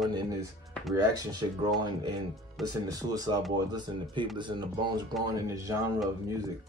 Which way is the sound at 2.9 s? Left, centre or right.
Centre.